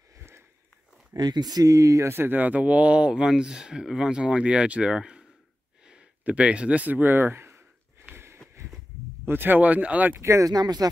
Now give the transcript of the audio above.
And you can see, I said, the wall runs along the edge there, the base. So this is where the hotel was. Like, again, there's not much left.